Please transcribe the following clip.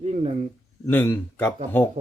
วิ่ง 1 1 กับ 6